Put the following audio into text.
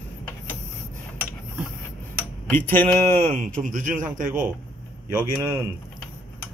밑에는 좀 늦은 상태고 여기는.